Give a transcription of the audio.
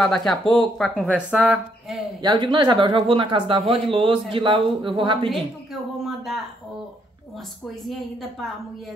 Daqui a pouco para conversar. É. E aí eu digo, não, Isabel, eu já vou na casa da avó de Lousa, de lá eu vou rapidinho. Porque eu vou mandar umas coisinhas ainda para a mulher.